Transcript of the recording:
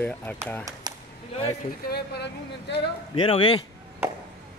Acá. ¿Lo ves que te ve para el mundo entero? ¿Bien o qué?